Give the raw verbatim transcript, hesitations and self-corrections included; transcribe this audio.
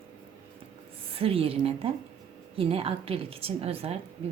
Sır yerine de yine akrilik için özel bir